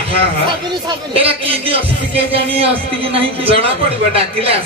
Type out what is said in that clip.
ଏଟା କେମିତି ଅସ୍ତି କେ ଜାଣି, ଅସ୍ତି କି ନାହିଁ। ଜଣା ପଡିବ ଡାକିଲେ।